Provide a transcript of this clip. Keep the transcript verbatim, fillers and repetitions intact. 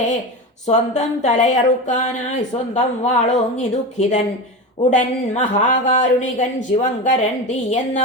സ്വന്തം തലയറുക്കാനായി സ്വന്തം വാളോങ്ങി ദുഃഖിതൻ. ഉടൻ മഹാകാരുണികൻ ശിവങ്കരൻ തീയെന്ന.